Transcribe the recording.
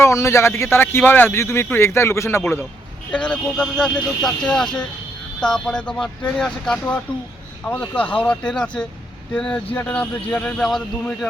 অন্য জায়গা থেকে তারা কীভাবে আসবে, যদি তুমি একটু এক্সাক্ট লোকেশনটা বলে দাও। এখানে কলকাতাতে আসলে কেউ চার চাকায় আসে, তারপরে তোমার ট্রেনে আসে কাটোয়া টু আমাদের হাওড়া ট্রেন আছে, ট্রেনে জিরাটে নামবে, জিরাটে নামবে আমাদের 2 মিনিটের।